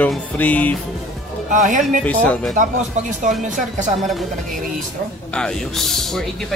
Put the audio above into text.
Yung free face Helmet po. Helmet. Tapos pag installment, sir, kasama na po talaga i-rehistro. Ayos. 485.